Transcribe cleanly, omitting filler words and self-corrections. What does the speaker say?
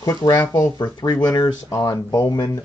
Quick raffle for 3 winners on Bowman